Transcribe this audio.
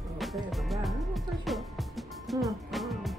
Okay, not bad. I'm not sure.